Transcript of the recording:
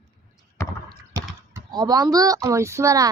Abandı ama Yusuf Eren.